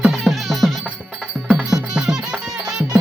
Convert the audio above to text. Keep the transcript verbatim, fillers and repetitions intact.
(no speech)